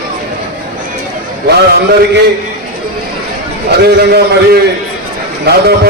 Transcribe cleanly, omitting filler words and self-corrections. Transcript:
వారందరికీ, అదేవిధంగా మరి నాతో.